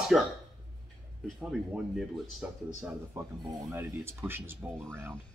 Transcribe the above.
Oscar! There's probably one niblet stuck to the side of the fucking bowl, and that idiot's pushing his bowl around.